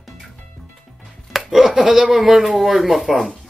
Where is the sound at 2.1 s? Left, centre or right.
Centre.